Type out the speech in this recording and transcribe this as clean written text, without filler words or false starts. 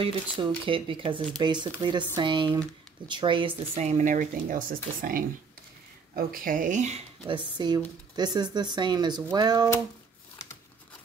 You the toolkit because it's basically the same. The tray is the same and everything else is the same. Okay, let's see. This is the same as well.